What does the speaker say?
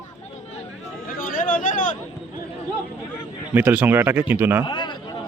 মিতালির সঙ্গে অ্যাটাকে, কিন্তু না।